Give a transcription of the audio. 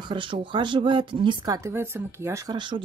Хорошо ухаживает, не скатывается, макияж хорошо.